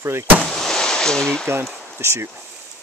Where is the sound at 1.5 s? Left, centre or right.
Right.